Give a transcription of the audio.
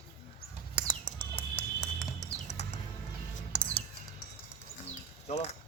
চলো।